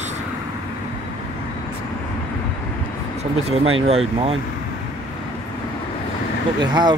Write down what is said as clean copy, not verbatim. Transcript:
It's on a bit of a main road, mine. But they have